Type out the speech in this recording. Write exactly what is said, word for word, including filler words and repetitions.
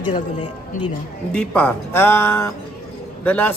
Gerald ulit? Hindi na. Hindi pa. Ah, the last.